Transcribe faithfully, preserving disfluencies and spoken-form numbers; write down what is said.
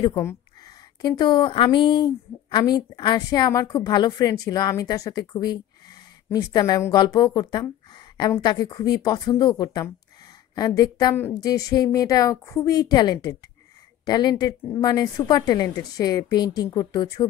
এরকম। কিন্তু আমি আমি আর সে আমার খুব ভালো ফ্রেন্ড ছিল। আমি তার সাথে খুবই মিশতাম এবং গল্পও করতাম এবং তাকে খুবই পছন্দও করতাম। দেখতাম যে সেই মেয়েটা খুবই ট্যালেন্টেড, ট্যালেন্টেড মানে সুপার ট্যালেন্টেড। সে পেন্টিং করতো, ছবি।